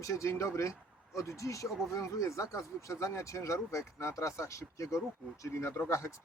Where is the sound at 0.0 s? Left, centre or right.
Left.